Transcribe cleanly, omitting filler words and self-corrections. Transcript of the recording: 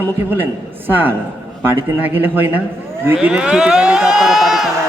মুখে বলেন, স্যার বাড়িতে না গেলে হয় না, 2 দিনের ছুটি পেলে তো আপনারা বাড়িতে না।